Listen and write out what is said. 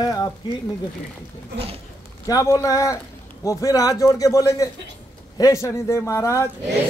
है आपकी निगेटिविटी के लिए। क्या बोलना है वो फिर हाथ जोड़ के बोलेंगे, हे शनिदेव महाराज।